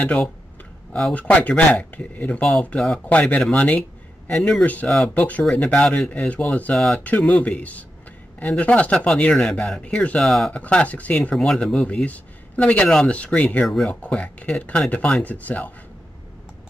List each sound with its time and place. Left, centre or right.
1.1 s speech: centre
5.1 s speech: centre
10.2 s speech: centre
10.5 s speech: centre
11.3 s speech: centre
13.7 s speech: centre
14.0 s speech: centre